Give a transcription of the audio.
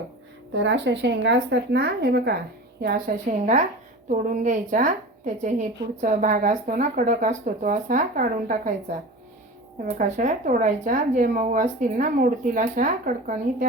तर अशा शेंगा असतात ना, हे बघा, या अशा शेंगा तोडून घ्यायच्या. त्याचे हे पुढचा भाग असतो ना, कडक असतो, तो असा काढून टाकायचा. हे बघा, अशा तोडायच्या. जे मऊ असतील ना, मोडतील अशा कडकणी त्या.